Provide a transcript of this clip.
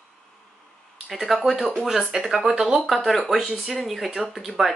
Это какой-то ужас, это какой-то лук, который очень сильно не хотел погибать.